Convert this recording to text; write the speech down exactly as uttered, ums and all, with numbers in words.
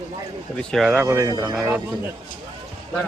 तरी शेळ्या दाखवतोय मित्रांनो, हे बघू शकता.